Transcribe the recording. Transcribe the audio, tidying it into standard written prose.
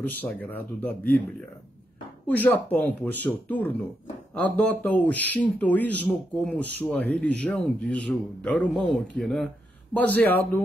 Sagrado da Bíblia. O Japão, por seu turno, adota o shintoísmo como sua religião, diz o Darumão aqui, né? Baseado